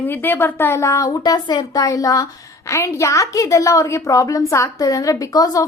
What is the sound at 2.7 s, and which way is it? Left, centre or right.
A woman's voice, left.